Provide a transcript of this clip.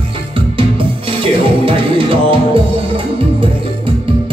Chiều nay gió đông về.